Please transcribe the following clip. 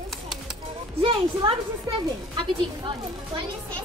Gente, lápis de escrever. Rapidinho, olha. Com licença.